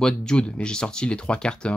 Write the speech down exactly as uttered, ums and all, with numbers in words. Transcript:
Boîte Dude, mais j'ai sorti les trois cartes.